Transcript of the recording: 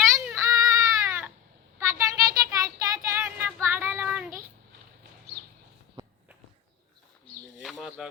మా పతంగ అయితే కట్టేస్తే పాడాలో అండి. నేను ఏం మాట్లాడు.